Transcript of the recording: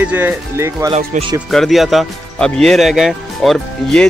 है लेक वाला उसमें शिफ्ट कर दिया था, अब ये रह गए। और ये।